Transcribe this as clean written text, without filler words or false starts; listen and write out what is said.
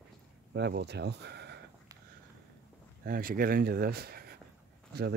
But I will tell. I actually got into this. So.